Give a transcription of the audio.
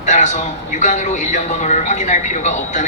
따라서 육안으로 일련번호를 확인할 필요가 없다는.